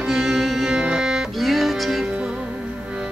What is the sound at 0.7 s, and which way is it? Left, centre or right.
Music, centre.